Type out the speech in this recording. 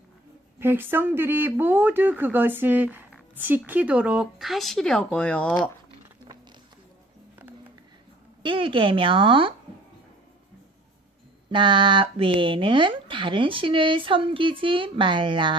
백성들이 모두 그것을 지키도록 하시려고요. 1계명 나 외에는 다른 신을 섬기지 말라.